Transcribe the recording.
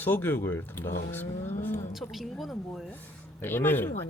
수어 교육을 담당하고 있습니다. 그래서 저 빙고는 뭐예요? 이거는 게임하시는 거 아니에요?